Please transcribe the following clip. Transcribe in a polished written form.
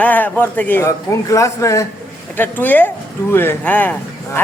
হ্যাঁ, পড়তে গিয়ে। कौन क्लास में है? এটা 2A। 2A। হ্যাঁ।